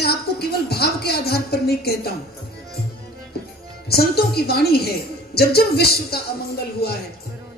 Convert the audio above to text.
आपको केवल भाव के आधार पर नहीं कहता हूं, संतों की वाणी है। जब जब विश्व का अमंगल हुआ है।